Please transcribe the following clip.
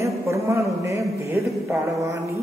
પરમાણુને ભેદ પાડવાની.